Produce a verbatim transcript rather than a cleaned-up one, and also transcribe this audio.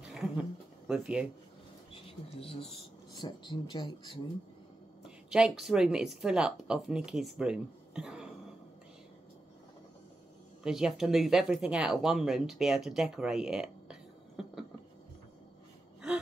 With you. She was slept in Jake's room. Jake's room is full up of Nikki's room. Because you have to move everything out of one room to be able to decorate it.